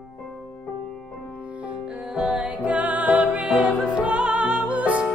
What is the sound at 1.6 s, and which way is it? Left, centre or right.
Music, centre.